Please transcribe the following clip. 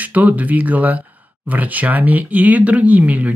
Что двигало врачами и другими людьми.